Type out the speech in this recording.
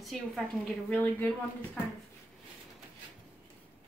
See if I can get a really good one. Just kind of.